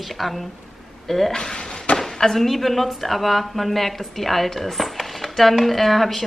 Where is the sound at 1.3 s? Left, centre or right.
Centre.